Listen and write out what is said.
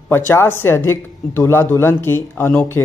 50 से अधिक दूल्हा दुल्हन की अनोखी।